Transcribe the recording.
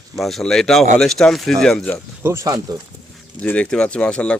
মাশাআল্লাহ, এটাও Holstein Friesian জাত। খুব শান্ত। জি, দেখতে পাচ্ছি মাশাআল্লাহ।